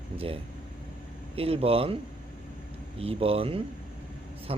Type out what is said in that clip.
이제 1번, 2번,